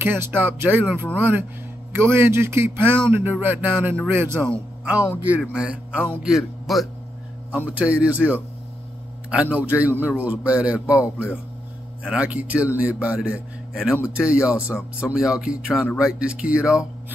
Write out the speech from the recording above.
Can't stop Jalen from running. Go ahead and just keep pounding the right down in the red zone. I don't get it, man. I don't get it. But I'm going to tell you this here. I know Jalen Milroe is a badass ball player. And I keep telling everybody that. And I'm going to tell y'all something. Some of y'all keep trying to write this kid off.